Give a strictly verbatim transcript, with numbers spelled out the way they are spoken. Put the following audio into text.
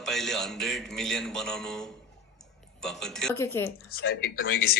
तपाईँले hundred million बनाउनु भएको थियो। Okay okay. सायद टिकटकमै।